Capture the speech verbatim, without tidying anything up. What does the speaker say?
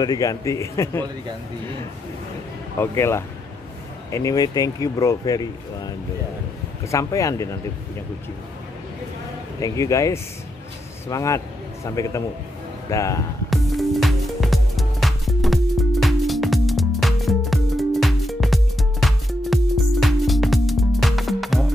Diganti. Boleh diganti. Oke lah. Anyway, thank you Bro Ferry. Waduh. Ya. Kesampaian dia nanti punya kucing. Thank you guys. Semangat. Sampai ketemu. Dah.